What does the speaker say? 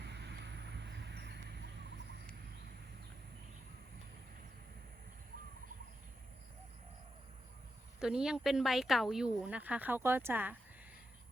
ตัวนี้ยังเป็นใบเก่าอยู่นะคะ เขาก็จะ